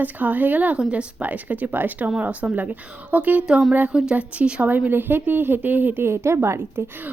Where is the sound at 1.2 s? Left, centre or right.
Right.